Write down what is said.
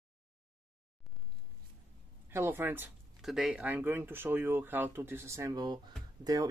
Hello friends, today I'm going to show you how to disassemble Dell.